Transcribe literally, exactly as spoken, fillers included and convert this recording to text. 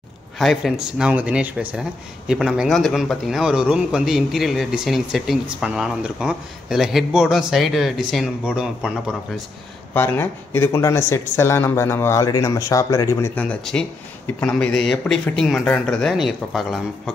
Hi friends, நான் உங்கள் தினேஷ் பேசுகிறேன். இப்போ நம்ம எங்கே வந்திருக்கோம்னு பார்த்தீங்கன்னா, ஒரு ரூமுக்கு வந்து interior designing settings பண்ணலான்னு வந்திருக்கோம். இதில் ஹெட் போர்டும் சைடு டிசைன் போர்டும் பண்ண போகிறோம் ஃப்ரெண்ட்ஸ். பாருங்கள், இதுக்குண்டான செட்ஸ் எல்லாம் நம்ம நம்ம ஆல்ரெடி நம்ம ஷாப்பில் ரெடி பண்ணி தந்தாச்சு. இப்போ நம்ம இதை எப்படி ஃபிட்டிங் பண்ணுறன்றதை நீங்கள் இப்போ பார்க்கலாம்.